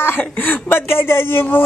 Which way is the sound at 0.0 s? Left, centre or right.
Left.